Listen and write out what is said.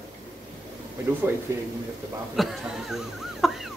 Men du får ikke ferie ugen efter, bare fordi du tager en ferie.